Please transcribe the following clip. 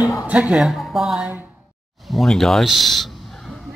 Take care. Bye. Morning, guys.